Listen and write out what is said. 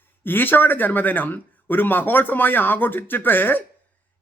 ഈശോയുടെ ജന്മദിനം ഒരു മഹോത്സവമായി ആഘോഷിച്ചിട്ട്.